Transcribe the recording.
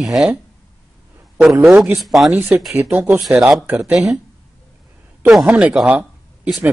है और लोग इस पानी से खेतों को सैराब करते हैं? तो हमने कहा, इसमें।